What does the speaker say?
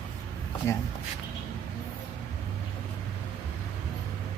Yan.